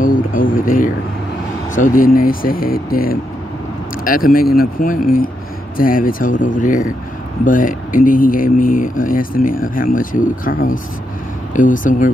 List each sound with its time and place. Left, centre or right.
0.0 s a sound: left
1.8 s speech: left
11.5 s speech: left